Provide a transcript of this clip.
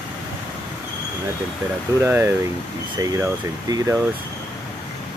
Una temperatura de 26 grados centígrados.